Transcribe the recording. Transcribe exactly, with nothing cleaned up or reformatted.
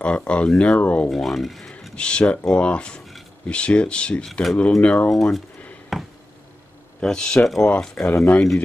a, a narrow one set off. You see it? See that little narrow one? That's set off at a ninety